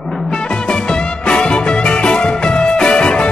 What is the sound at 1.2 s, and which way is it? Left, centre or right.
Music, left.